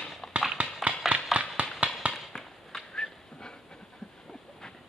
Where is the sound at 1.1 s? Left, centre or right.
Right.